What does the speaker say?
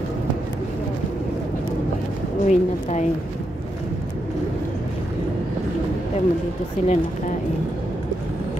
Uwi na tayo. Pero dito sila nakain.